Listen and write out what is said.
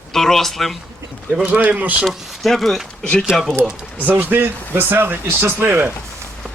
Дорослим. І бажаємо, щоб в тебе життя було завжди веселе і щасливе.